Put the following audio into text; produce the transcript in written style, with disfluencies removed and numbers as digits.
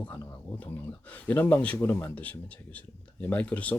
가능하고 동영상 이런 방식으로 만드시면 제 기술입니다. 마이크로소프트.